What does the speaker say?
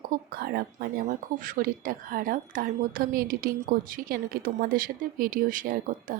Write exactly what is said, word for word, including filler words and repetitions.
খুব খারাপ, মানে আমার খুব শরীরটা খারাপ, তার মধ্যে আমি এডিটিং করছি, কেন কি তোমাদের সাথে ভিডিও শেয়ার করতে।